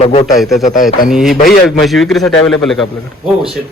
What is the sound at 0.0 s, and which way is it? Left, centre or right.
Speech, left.